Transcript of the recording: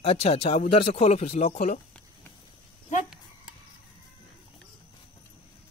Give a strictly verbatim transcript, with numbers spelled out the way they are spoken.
अच्छा अच्छा, अब उधर से खोलो, फिर से लॉक खोलो।